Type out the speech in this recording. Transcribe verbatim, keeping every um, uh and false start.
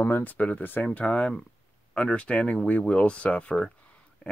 Moments, but at the same time, understanding we will suffer.